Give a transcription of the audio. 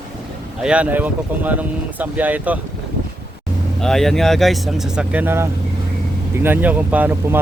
Ayan, ewan ko kung anong saan biyahe ito. Ayan nga guys, ang sasakyan na lang. Tingnan nyo kung paano pumasok.